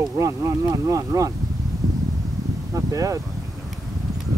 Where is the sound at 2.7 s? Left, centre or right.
Right.